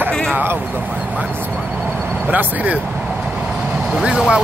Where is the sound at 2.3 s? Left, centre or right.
Right.